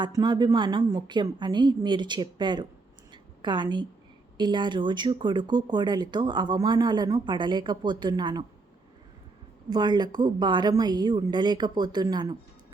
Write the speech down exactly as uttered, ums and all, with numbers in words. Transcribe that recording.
ఆత్మాభిమానం ముఖ్యం అని మీరు చెప్పారు. కానీ ఇలా రోజూ కొడుకు కోడలితో అవమానాలను పడలేకపోతున్నాను. వాళ్లకు భారమయి ఉండలేకపోతున్నాను.